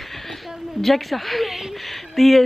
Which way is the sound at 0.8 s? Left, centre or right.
Centre.